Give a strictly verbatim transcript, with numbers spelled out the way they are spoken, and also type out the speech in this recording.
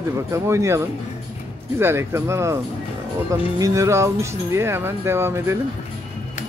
Hadi bakalım oynayalım. Güzel ekrandan alalım. Orada minörü almışsın diye hemen devam edelim.